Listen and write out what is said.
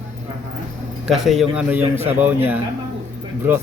Kasi yung ano, yung sabaw niya, broth.